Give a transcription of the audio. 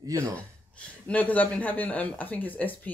You know. No, because I've been having, I think it's